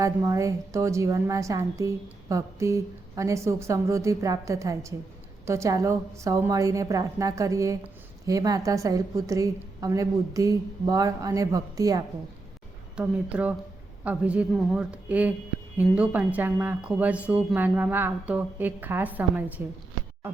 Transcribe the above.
મળે તો જીવનમાં શાંતિ, ભક્તિ અને સુખ સમૃદ્ધિ પ્રાપ્ત થાય છે. તો ચાલો સૌ મળીને પ્રાર્થના કરીએ, હે માતા શૈલપુત્રી, અમને બુદ્ધિ, બળ અને ભક્તિ આપો. તો મિત્રો, અભિજીત મુહૂર્ત એ હિન્દુ પંચાંગમાં ખૂબ જ શુભ માનવામાં આવતો એક ખાસ સમય છે.